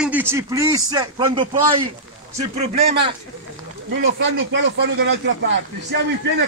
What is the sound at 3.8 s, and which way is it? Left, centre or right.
Speech, right.